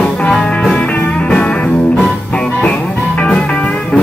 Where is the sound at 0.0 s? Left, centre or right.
Centre.